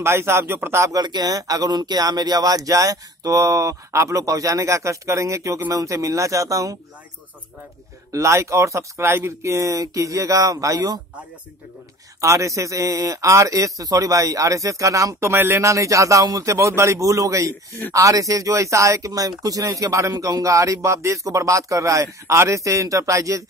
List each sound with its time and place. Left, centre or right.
0.0 s speech: right
1.0 s speech: right
8.1 s speech: right
12.2 s speech: right